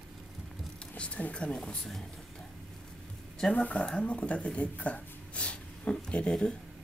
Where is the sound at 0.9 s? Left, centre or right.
Left.